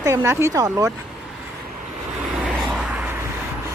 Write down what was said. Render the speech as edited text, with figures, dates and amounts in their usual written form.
เต็มนะที่จอดรถ